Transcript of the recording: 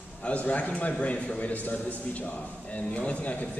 I was racking my brain for a way to start this speech off, and the only thing I could